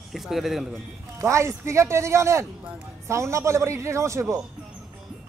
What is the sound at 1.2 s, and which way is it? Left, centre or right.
Speech, right.